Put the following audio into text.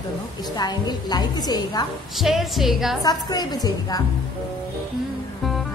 ഇഷ്ടമായെങ്കിൽ ലൈക്ക് ചെയ്യുക, ഷെയർ ചെയ്യുക, സബ്സ്ക്രൈബ് ചെയ്യുക.